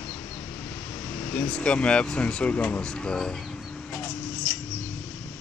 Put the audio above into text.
इसका map sensor का मसला है।